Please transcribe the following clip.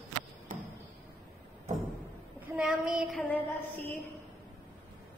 এখানে আমি, এখানে রাশি।